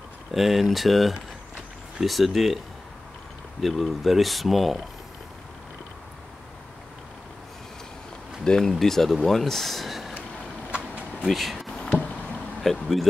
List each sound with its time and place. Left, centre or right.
0.3 s speech: centre
3.6 s speech: centre
8.5 s speech: centre
11.2 s speech: centre